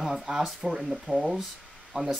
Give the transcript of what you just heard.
Have asked for in the polls on the